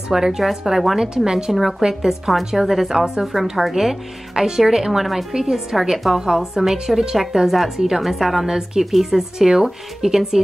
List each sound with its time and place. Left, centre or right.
0.1 s a woman's voice: centre
0.9 s a woman's voice: centre
1.5 s a woman's voice: centre